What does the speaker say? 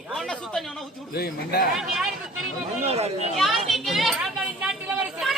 ஒன்ன சுத்த நீ ஒன்ன ஊத்தி விடு. யாருக்கு தெரியுமா? யார் நீங்க? நான் தான் இந்நாட்டு இளவரசர்.